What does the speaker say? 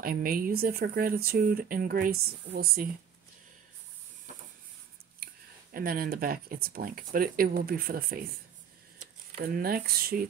I may use it for gratitude and grace. We'll see. And then in the back, it's blank, but it will be for the faith. The next sheet.